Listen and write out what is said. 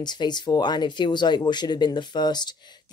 Into Phase 4, and it feels like what should have been the first.